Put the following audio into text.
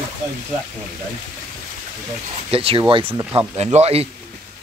Over to that corner, Dave. Gets you away from the pump then. Lottie.